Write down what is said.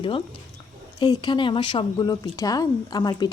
এইখানে আমার সবগুলো পিঠা, আমার পিঠা।